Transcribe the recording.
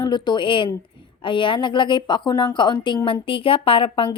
Lutuin. Ayan, naglagay pa ako ng kaunting mantika para pang